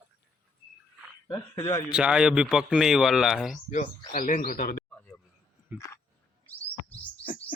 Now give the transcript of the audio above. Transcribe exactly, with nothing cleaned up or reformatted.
चाय अभी पकने ही वाला है। જો આ લેંઘો તારો.